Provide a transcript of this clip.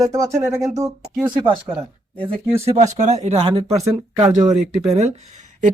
দেখতে পাচ্ছেন এটা কিন্তু কিউসি পাস করা, এই যে কিউসি পাস করা, এটা 100% কার্যকরী একটি প্যানেল।